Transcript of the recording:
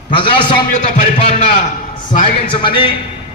ప్రజాస్వామ్యత పరిపాలన సాగించమని.